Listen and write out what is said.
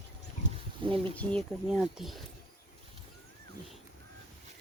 અને બીજી એક અહીંયા હતી.